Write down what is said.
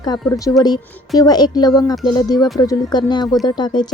कापूरची वडी किंवा एक लवंग आपल्याला दिवा प्रज्वलित करण्या अगोदर टाकायची.